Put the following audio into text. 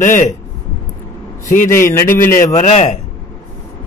சீதை நடுவிலே வர.